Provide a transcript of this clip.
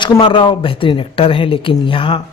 राजकुमार राव बेहतरीन एक्टर हैं, लेकिन यहाँ